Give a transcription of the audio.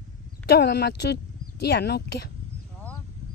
Cho nó mà chú chỉ ăn nó kia.